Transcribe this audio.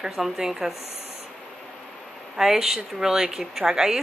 Or something, because I should really keep track. I